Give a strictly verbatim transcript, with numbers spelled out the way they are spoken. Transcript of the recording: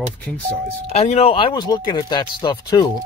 Both king size. And you know, I was looking at that stuff too.